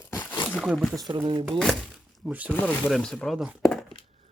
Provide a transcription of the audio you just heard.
З якої би то сторони не було, ми ж все одно розберемося, правда?